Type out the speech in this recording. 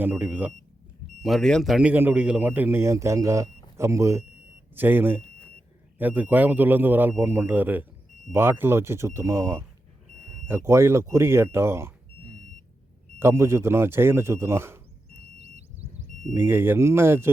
கண்டுபிடிப்பு தான். மறுபடியும் ஏன் தண்ணி கண்டுபிடிக்கல மட்டும் இன்னும் ஏன் தேங்காய், கம்பு, செயின்? நேற்று கோயம்புத்தூர்லேருந்து ஒரு ஆள் ஃபோன் பண்ணுறாரு, பாட்டிலை வச்சு சுற்றணும், கோயிலில் குறி கேட்டோம், கம்பு சுற்றணும், செயினை சுற்றணும். நீங்கள் என்ன?